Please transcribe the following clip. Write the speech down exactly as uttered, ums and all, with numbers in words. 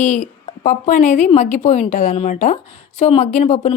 ఈ పప్పు అనేది మగ్గిపోయి ఉంటుంది అనమాట. సో మగ్గిన పప్పును.